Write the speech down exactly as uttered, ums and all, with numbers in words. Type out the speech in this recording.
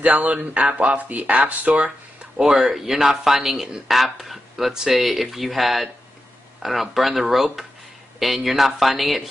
Download an app off the App Store, or you're not finding an app, let's say if you had, I don't know, Burn the Rope, and you're not finding it.